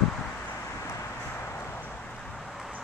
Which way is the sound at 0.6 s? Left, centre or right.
Left.